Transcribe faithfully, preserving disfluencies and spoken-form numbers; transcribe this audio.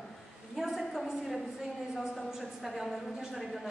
Wniosek Komisji Rewizyjnej został przedstawiony również Regionalnemu.